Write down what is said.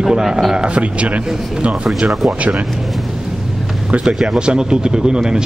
A friggere, no, a friggere, a cuocere. Questo è chiaro, lo sanno tutti, per cui non è necessario.